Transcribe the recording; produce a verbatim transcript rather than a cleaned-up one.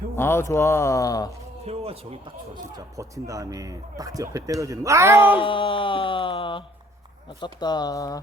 아, 좋아. 태호가 저기 딱 좋아 진짜. 버틴 다음에 딱 옆에 때려지는 거. 아, 아깝다.